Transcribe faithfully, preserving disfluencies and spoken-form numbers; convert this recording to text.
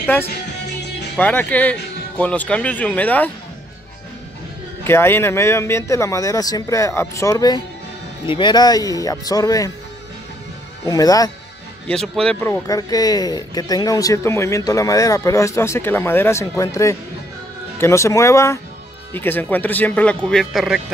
Para que con los cambios de humedad que hay en el medio ambiente, la madera siempre absorbe, libera y absorbe humedad, y eso puede provocar que, que tenga un cierto movimiento la madera, pero esto hace que la madera se encuentre, que no se mueva y que se encuentre siempre la cubierta recta.